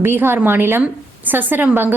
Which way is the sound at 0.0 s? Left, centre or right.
Right.